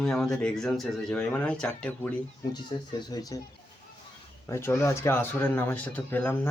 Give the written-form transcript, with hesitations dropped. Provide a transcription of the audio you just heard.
আমাদের এক্সাম শেষ হয়েছে ভাই, মানে ওই 4টে 20-25-এ শেষ হয়েছে ভাই। চলো আজকে আসরের নামাজটা তো পেলাম না।